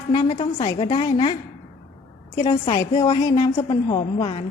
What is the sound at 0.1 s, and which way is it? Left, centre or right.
A woman's voice, centre.